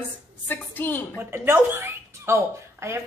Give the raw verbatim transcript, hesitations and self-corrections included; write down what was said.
sixteen. What? No, I don't. I have.